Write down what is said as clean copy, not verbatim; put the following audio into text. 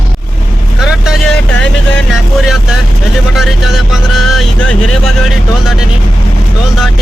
ಕರೆಕ್ಟಾಗಿ ಟೈಮಿಗೆ 4:30 ಆತ. ಎಲ್ಲಿ ಮಟ ರೀಚ್ ಆದಪ್ಪ ಅಂದ್ರೆ ಈಗ ಹಿರೇಬಾಗೇವಾಡಿ ಟೋಲ್ ದಾಟೇನಿ. ಟೋಲ್ ದಾಟಿ.